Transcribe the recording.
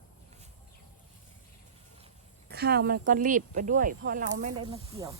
ข้าวมันก็ลีบไปด้วย เพราะเราไม่ได้มาเกี่ยว